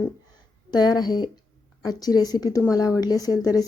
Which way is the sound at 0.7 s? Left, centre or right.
Left.